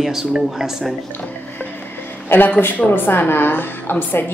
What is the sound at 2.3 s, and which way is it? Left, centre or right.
A woman's voice, left.